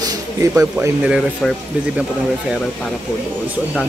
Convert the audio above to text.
Yung iba po ay nire-refer, binibigyan po ng referral para po doon. So ang dami.